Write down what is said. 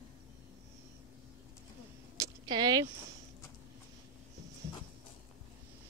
Okay.